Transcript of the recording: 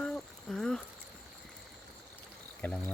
เอา กำลัง